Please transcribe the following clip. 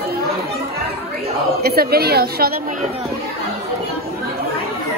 It's a video. Show them what you're doing.